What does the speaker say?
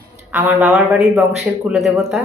আমার বাবার বাড়ির বংশের কুলদেবতা।